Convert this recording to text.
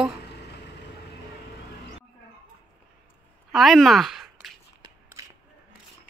Ai ma.